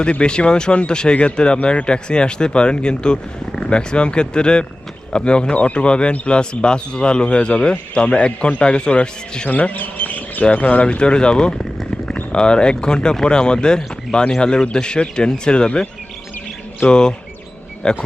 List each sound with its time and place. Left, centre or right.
0.1 s speech: left
9.5 s a sound: left
10.4 s speech: left
16.9 s speech: centre